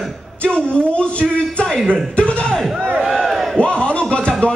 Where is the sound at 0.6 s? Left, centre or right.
Centre.